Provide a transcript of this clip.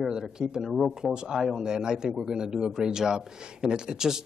That are keeping a real close eye on that, and I think we're going to do a great job. And it just